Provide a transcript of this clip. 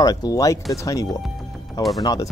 Product like the Tiny Whoop. However, not the